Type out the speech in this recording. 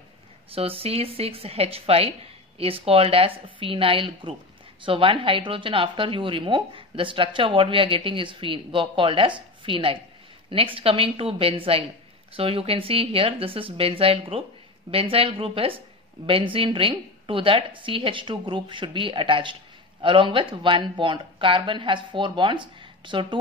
So C6H5 is called as phenyl group. So one hydrogen after you remove, the structure what we are getting is called as phenyl. Next, coming to benzyl. So you can see here this is benzyl group. Benzyl group is benzene ring, to that CH2 group should be attached along with one bond. Carbon has four bonds, so two